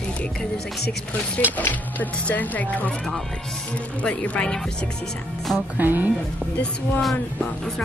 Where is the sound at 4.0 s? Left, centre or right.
Centre.